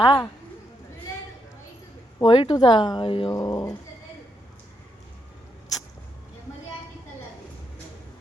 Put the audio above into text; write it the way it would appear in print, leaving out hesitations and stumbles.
ವೈಟುದಾ? ಅಯ್ಯೋ.